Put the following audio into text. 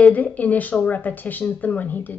Initial repetitions than when he did.